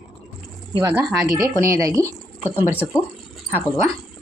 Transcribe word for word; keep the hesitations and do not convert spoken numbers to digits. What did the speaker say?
ಇವಾಗ ಆಗಿದೆ. ಕೊನೆಯದಾಗಿ ಕೊತ್ತಂಬರಿ ಸೊಪ್ಪು ಹಾಕೊಳ್ಳುವ.